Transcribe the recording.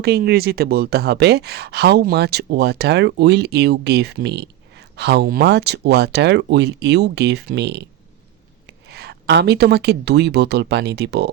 ইংরেজিতে বলতে হবে, "How much water will you give me? How much water will you give me?" আমি তোমাকে দুই বোতল পানি দিব।